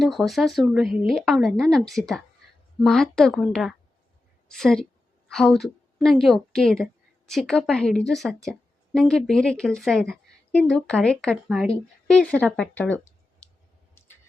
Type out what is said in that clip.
ಹೊಸ ಸುಳ್ಳು ಹೇಳಿ ಅವಳನ್ನು ನಂಬಿಸಿದ್ದ. ಮಾತು ತಗೊಂಡ್ರ? ಸರಿ, ಹೌದು, ನನಗೆ ಒಪ್ಪಿಗೆ ಇದೆ, ಚಿಕ್ಕಪ್ಪ ಹೇಳಿದ್ದು ಸತ್ಯ, ನನಗೆ ಬೇರೆ ಕೆಲಸ ಇದೆ ಎಂದು ಕರೆ ಕಟ್ ಮಾಡಿ ಬೇಸರಪಟ್ಟಳು.